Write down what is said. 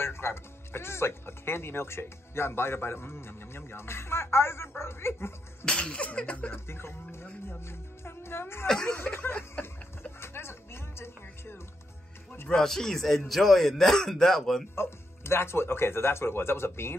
Describe it. It's just like a candy milkshake. Yeah, and bite it, bite it. Mm, yum, yum, yum, yum. My eyes are burning. Yum, yum, yum. Tinkle, yum, yum. Yum, yum, yum. There's beans in here too. Bro, she's enjoying that one. Oh, that's what, okay, so that's what it was. That was a bean?